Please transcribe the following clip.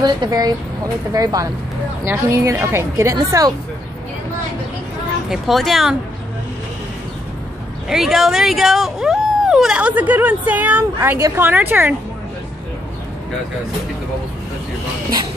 Hold it at the very bottom. Now can you get it? Okay, get it in the soap. Okay, pull it down. There you go, there you go. Ooh, that was a good one, Sam. All right, give Connor a turn. Guys, keep the bubbles from touching your body.